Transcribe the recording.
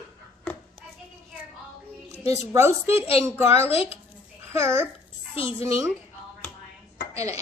This roasted and garlic herb seasoning. And an